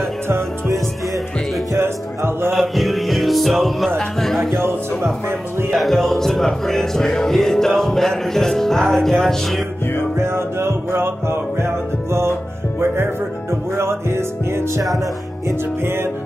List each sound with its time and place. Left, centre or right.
1.8 s music: right
2.5 s music: centre
5.7 s music: centre
10.1 s music: right